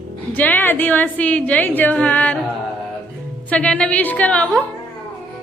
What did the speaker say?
जय आदिवासी, जय जोहार. सगळ्यांना विश कर बाबू.